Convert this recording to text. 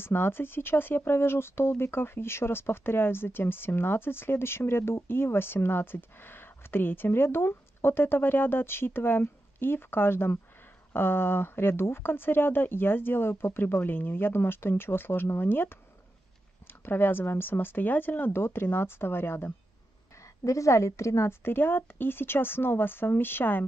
16 сейчас я провяжу столбиков, еще раз повторяю, затем 17 в следующем ряду и 18 в третьем ряду от этого ряда отсчитывая. И в каждом ряду в конце ряда я сделаю по прибавлению. Я думаю, что ничего сложного нет. Провязываем самостоятельно до 13 ряда. Довязали 13 ряд и сейчас снова совмещаем.